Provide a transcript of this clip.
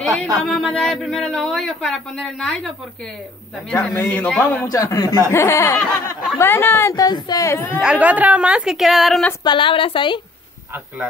Sí, vamos a mandar primero los hoyos para poner el nylon porque también ya me dije, nos vamos, muchachos. Bueno, entonces, ¿algo otro más que quiera dar unas palabras ahí? Ah, claro.